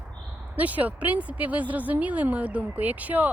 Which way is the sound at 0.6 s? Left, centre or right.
Right.